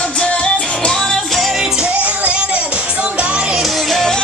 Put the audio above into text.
Just want a fairy tale ending, somebody to love.